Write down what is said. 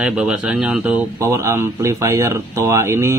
Bahwasanya untuk power amplifier TOA ini.